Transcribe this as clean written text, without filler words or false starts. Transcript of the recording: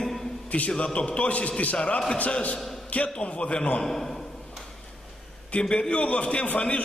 Τις υδατοπτώσεις της Αράπιτσας και των Βοδενών. Την περίοδο αυτή εμφανίζονται